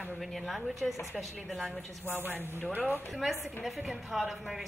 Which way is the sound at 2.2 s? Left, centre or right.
Right.